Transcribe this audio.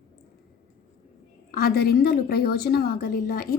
ಅದರಿಂದಲೂ ಪ್ರಯೋಜನವಾಗಲಿಲ್ಲ.